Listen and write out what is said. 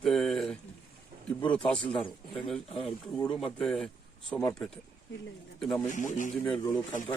ಮತ್ತೆ ಇಬ್ಬರು ತಹಸೀಲ್ದಾರು, ಅರಕಲಗೂಡು ಮತ್ತೆ ಸೋಮವಾರಪೇಟೆ, ನಮ್ಮ ಇಂಜಿನಿಯರ್ಗಳು, ಕಾಂಟ್ರಾಕ್ಟ್.